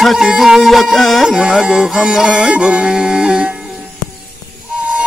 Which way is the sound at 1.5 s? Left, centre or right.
Centre.